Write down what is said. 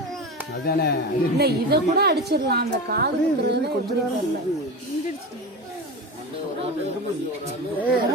அதானே. இல்ல, இத கூட அடிச்சிடலாம். அந்த காது குத்துறது கொஞ்ச நேரம்.